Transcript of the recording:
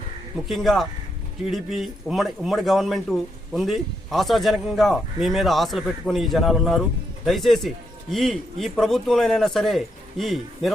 ముఖ్యంగా టీడీపీ ఉమ్మడి గవర్నమెంటు ఉంది. ఆశాజనకంగా మీ మీద ఆశలు పెట్టుకుని ఈ జనాలు ఉన్నారు. దయచేసి ఈ ప్రభుత్వంలోనైనా సరే ఈ